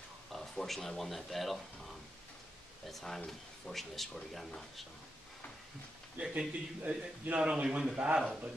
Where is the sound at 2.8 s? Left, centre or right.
Centre.